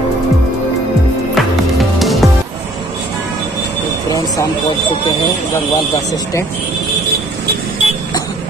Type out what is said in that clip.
Friends हम पहुंच चुके हैं गंगवाल बस स्टैंड।